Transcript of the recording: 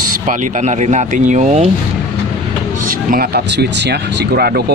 Palitan na rin natin yung mga touch switch niya. Sigurado ko.